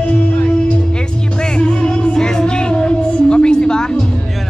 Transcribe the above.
SG pre! SG! Kopings, di ba? Yun.